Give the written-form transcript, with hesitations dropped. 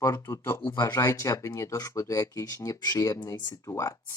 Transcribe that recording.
portu, to uważajcie, aby nie doszło do jakiejś nieprzyjemnej sytuacji.